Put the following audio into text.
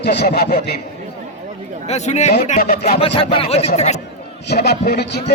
সভাপতি শুনে একটু সবাই থাকবে না, ওই দিক থেকে। সভা পরিচিত।